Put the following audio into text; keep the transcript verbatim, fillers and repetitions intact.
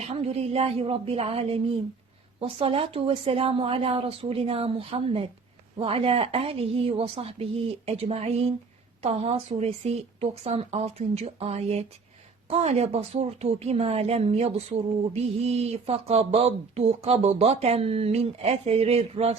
Elhamdülillahi Rabbil alemin. Ve salatu ve selamu ala Resulina Muhammed ve ala alihi ve sahbihi ecmain. Taha suresi doksan altıncı ayet. Kâle basurtu bima lem yabsuru bihi fekabadtu kabdaten min etherir.